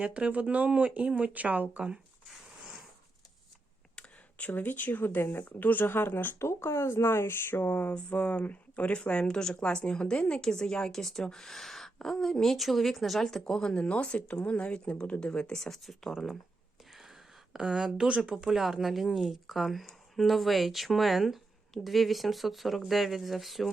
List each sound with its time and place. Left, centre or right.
0.0 s speech: right
3.9 s a sound: left
4.5 s speech: left
5.5 s speech: left
6.4 s speech: left
8.1 s speech: left
9.0 s speech: centre
16.9 s a sound: centre; by 18.4 s right
18.4 s a woman's voice: centre